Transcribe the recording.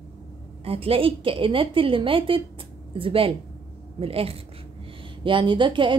هتلاقي الكائنات اللي ماتت زبالة من الآخر. يعني ده كائن.